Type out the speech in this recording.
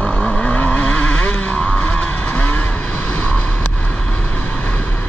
(no speech)